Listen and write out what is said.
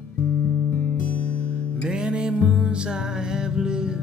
Many moons I have lived.